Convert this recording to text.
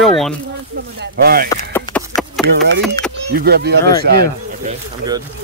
Real one. All right. You ready? You grab the other side. Yeah. Okay, I'm good.